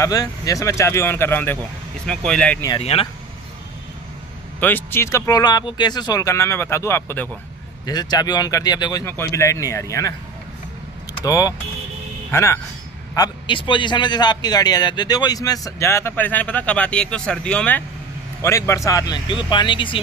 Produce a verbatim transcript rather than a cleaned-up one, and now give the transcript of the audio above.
अब जैसे मैं चाबी ऑन कर रहा हूँ, देखो इसमें कोई लाइट नहीं आ रही है ना। तो इस चीज़ का प्रॉब्लम आपको कैसे सोल्व करना मैं बता दूँ आपको। देखो जैसे चाबी ऑन कर दी, अब देखो इसमें कोई भी लाइट नहीं आ रही है ना, तो है ना। अब इस पोजीशन में जैसे आपकी गाड़ी आ जाती है, देखो इसमें ज़्यादातर परेशानी पता कब आती है, एक तो सर्दियों में और एक बरसात में, क्योंकि पानी की सीम।